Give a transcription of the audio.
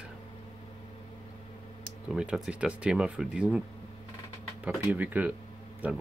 Somit hat sich das Thema für diesen Papierwickel dann